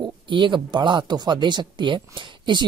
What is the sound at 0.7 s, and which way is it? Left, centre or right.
Speech, right.